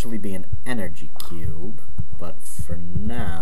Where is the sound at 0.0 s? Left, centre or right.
Centre.